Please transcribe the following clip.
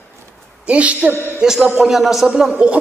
Eshitib eslab qolgan narsa bilan o'qib.